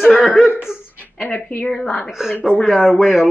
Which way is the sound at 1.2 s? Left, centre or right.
Left.